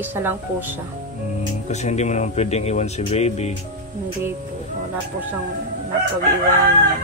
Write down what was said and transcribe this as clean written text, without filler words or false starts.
Isa lang po siya. Kasi hindi mo naman pwedeng iwan si baby. Hindi po. Wala po siyang napag-iwanan.